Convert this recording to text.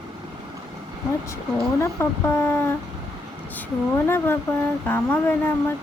আমার ছোনা পাপা, ছোনা পাপা, কামাবে না আমার।